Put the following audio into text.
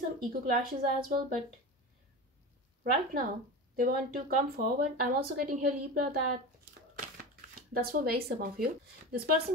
Some ego clashes as well, but right now they want to come forward. I'm also getting here, Libra, that that's for very some of you. This person